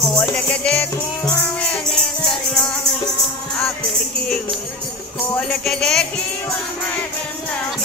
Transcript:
खोल के देखूं मैं नींद खिड़की खोल के देखी उसमें।